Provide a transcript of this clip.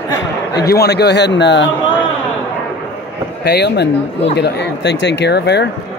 You want to go ahead and pay them, and we'll get everything taken care of there?